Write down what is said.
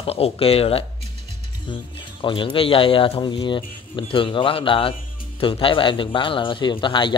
Ok rồi đấy. Còn những cái dây thông bình thường các bác đã thường thấy và em thường bán là nó sử dụng tới 2 dây.